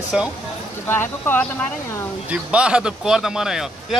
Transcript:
São? De Barra do Corda, Maranhão. De Barra do Corda, Maranhão. E